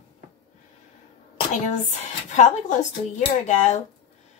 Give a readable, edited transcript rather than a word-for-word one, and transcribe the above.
Like it was probably close to a year ago.